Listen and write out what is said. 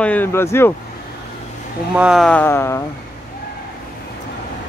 Aí no Brasil? Uma.